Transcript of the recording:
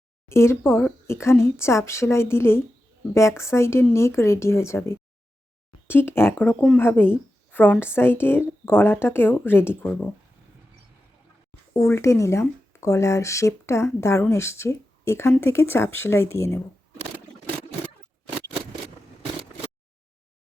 এরপর এখানে চাপ সেলাই দিলেই ব্যাক সাইডের নেক রেডি হয়ে যাবে। ঠিক একরকমভাবেই ফ্রন্ট সাইডের গলাটাকেও রেডি করব। উল্টে নিলাম, গলার শেপটা দারুণ এসছে। এখান থেকে চাপ সেলাই দিয়ে নেব।